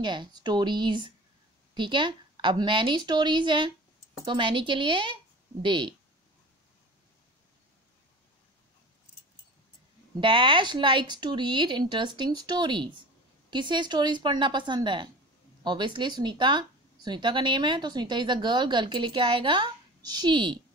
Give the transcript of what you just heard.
है, स्टोरीज। ठीक है, अब मैनी स्टोरीज है तो मैनी के लिए they. Dash likes to read interesting stories. किसे स्टोरीज पढ़ना पसंद है? ऑब्वियसली सुनीता, सुनीता का नेम है तो Sunita is a girl, girl के लिए क्या आएगा? शी।